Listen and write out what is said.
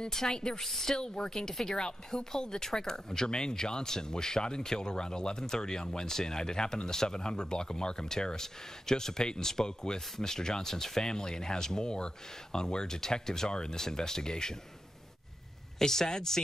Tonight, they're still working to figure out who pulled the trigger. Jermaine Johnson was shot and killed around 11:30 on Wednesday night. It happened in the 700 block of Markham Terrace. Joseph Payton spoke with Mr. Johnson's family and has more on where detectives are in this investigation. A sad scene.